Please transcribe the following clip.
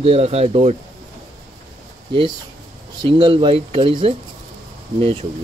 दे रखा है डॉट, ये इस सिंगल वाइट कड़ी से मैच होगी।